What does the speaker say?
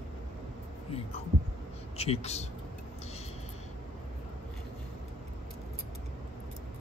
Chicks.